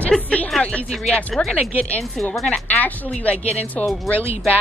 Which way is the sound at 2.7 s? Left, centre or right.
Left.